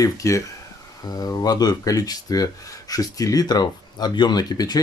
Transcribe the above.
Водой в количестве 6 литров, объем на кипячение.